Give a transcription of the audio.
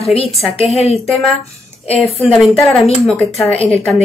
Revista, que es el tema fundamental ahora mismo que está en el candelero.